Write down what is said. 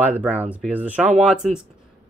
By the Browns, because Deshaun Watson's